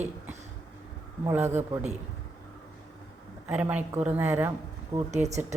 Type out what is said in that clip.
മുളക് പൊടി അരമണിക്കൂർ നേരം കൂട്ടി വെച്ചിട്ട്.